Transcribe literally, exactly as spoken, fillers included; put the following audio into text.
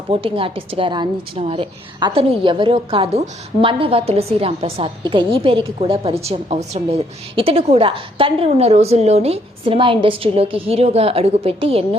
Supporting ఆర్టిస్ట్గా రాణించిన వారే. అతను ఎవరో కాదు, మన్నవ తులసిరామ్ ప్రసాద్. ఇక ఈ పేరుకి కూడా పరిచయం అవసరం లేదు. ఇతడు కూడా తండ్రి ఉన్న రోజుల్లోనే సినిమా ఇండస్ట్రీలోకి హీరోగా అడుగుపెట్టి ఎన్నో.